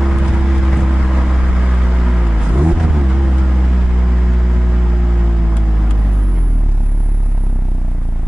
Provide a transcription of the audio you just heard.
(no speech)